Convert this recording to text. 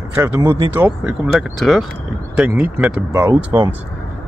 Ik geef de moed niet op. Ik kom lekker terug. Ik denk niet met de boot, want...